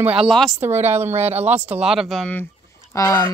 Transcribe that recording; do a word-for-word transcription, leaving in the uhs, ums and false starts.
Anyway, I lost the Rhode Island Red. I lost a lot of them. Um,